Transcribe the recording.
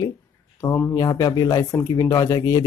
तो हम यहाँ पे अभी लाइसेंस की विंडो आ जाएगी। ये।